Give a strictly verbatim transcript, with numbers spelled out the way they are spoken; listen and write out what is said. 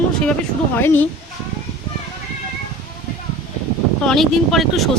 সেভাবে শুরু হয়নি, তো অনেক দিন পর একটু।